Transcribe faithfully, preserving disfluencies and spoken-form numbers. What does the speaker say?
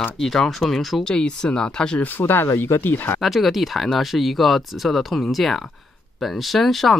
啊，一张说明书。这一次呢，它是附带了一个地台。那这个地台呢是一个紫色的透明件啊，本身上。